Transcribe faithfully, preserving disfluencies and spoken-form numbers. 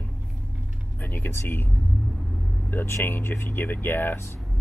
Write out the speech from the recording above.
And you can see the change if you give it gas.